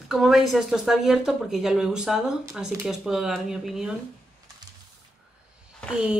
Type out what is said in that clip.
Como veis, esto está abierto porque ya lo he usado, así que os puedo dar mi opinión. Y